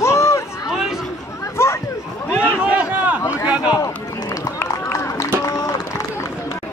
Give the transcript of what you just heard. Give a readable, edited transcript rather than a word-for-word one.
Ruhig! Ruhig, Ruhig, Werner!